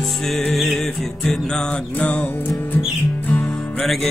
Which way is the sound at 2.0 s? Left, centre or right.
Left.